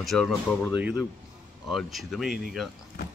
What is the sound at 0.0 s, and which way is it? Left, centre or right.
Speech, centre.